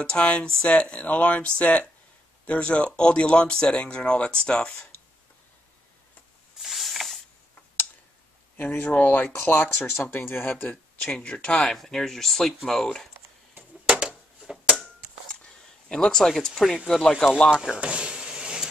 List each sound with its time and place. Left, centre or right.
0.0 s speech: left
6.6 s a sound: centre
8.5 s speech: left
9.3 s speech: left
11.0 s speech: left
11.7 s speech: centre
13.6 s a sound: right
15.9 s speech: centre
17.7 s a sound: right